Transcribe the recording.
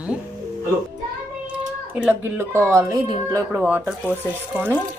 ఇలా గిల్లుకోవాలి. దీంట్లో ఇప్పుడు వాటర్ పోసేసుకొని.